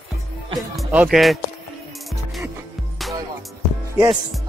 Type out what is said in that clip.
Okay. Yes.